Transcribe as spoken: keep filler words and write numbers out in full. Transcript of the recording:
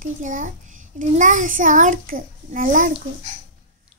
இதுதான் ஷார்க்கு, நல்லா இருக்கும்.